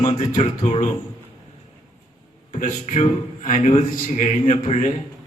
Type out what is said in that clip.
സംബന്ധിച്ചിടത്തോളം +2 അനുവദിച്ച് കഴിഞ്ഞപ്പോഴേ.